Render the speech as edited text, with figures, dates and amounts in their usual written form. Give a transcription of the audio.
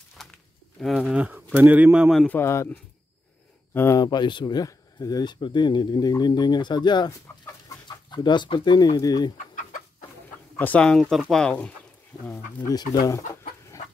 Penerima manfaat Pak Yusuf ya. Jadi seperti ini, dinding-dindingnya saja sudah seperti ini, dipasang terpal. Nah, jadi sudah.